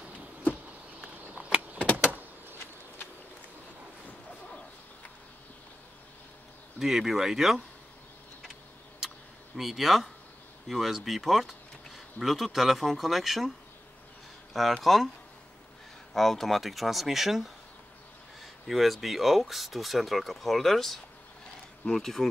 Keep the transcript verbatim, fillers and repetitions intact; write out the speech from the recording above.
D A B radio, media, U S B port, Bluetooth telephone connection, aircon, automatic transmission, U S B aux, two central cup holders, multifunction.